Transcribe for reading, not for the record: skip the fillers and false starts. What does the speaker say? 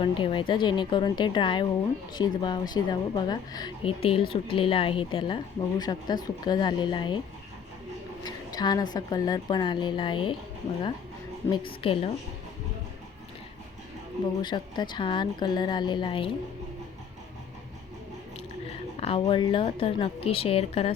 ठेवायचं, जेणेकरून ते ड्राय होऊन शिजावं. बघा, हे तेल सुटलेलं आहे त्याला, बघू शकता सुकं झालेलं आहे. छान असा कलर पण आलेला आहे. बघा, मिक्स केलं, बघू शकता छान कलर आलेला आहे. आवडलं तर नक्की शेअर करा.